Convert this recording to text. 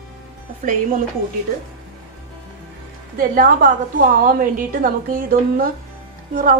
Flame ഒന്ന് കൂട്ടിയിട്ട് ഇതെല്ലാ ഭാഗത്തും ആവാൻ വേണ്ടിയിട്ട് നമുക്ക് ഇതൊന്ന് റൗണ്ട്.